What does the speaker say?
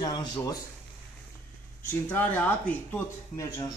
În jos și intrarea apei tot merge în jos.